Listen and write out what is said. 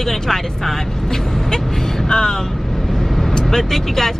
Gonna try this time. But thank you guys.